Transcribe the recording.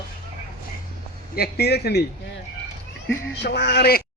একটি দেখছেনি? হ্যাঁ। শালার।